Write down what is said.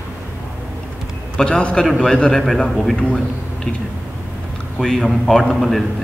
50 का जो डिवाइज़र है पहला वो भी 2 है, ठीक है। कोई हम ऑड नंबर ले लेते हैं।